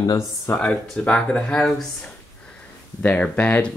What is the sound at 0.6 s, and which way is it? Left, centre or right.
Speech, centre.